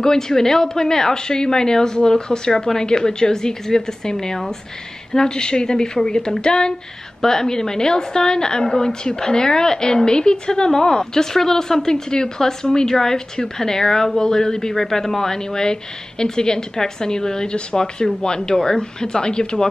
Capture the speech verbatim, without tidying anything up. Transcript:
I'm going to a nail appointment. I'll show you my nails a little closer up when I get with Josie because we have the same nails. And I'll just show you them before we get them done. But I'm getting my nails done. I'm going to Panera and maybe to the mall just for a little something to do. Plus when we drive to Panera, we'll literally be right by the mall anyway. And to get into PacSun, you literally just walk through one door. It's not like you have to walk